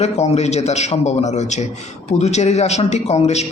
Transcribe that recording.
কংগ্রেস জেতার সম্ভাবনা রয়েছে। পুদুচেরির আসনটি কংগ্রেস।